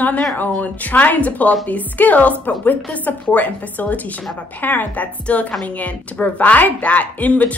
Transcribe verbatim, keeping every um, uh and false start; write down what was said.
on their own, trying to pull up these skills, but with the support and facilitation of a parent that's still coming in to provide that in between.